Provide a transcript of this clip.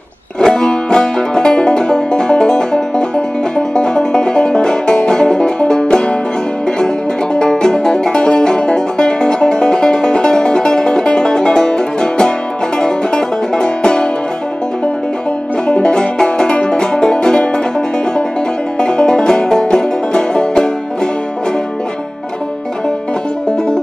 (no speech)